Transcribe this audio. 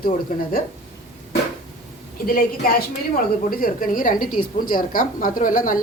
കൊടുക്കുന്നത്. ഇതിലേക്ക് കാശ്മീരി മുളക് പൊടി ചേർക്കണമെങ്കിൽ 2 ടീസ്പൂൺ ചേർക്കാം. മാത്രമല്ല നല്ല